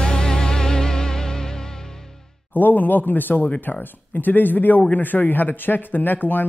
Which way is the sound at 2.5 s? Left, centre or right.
Left.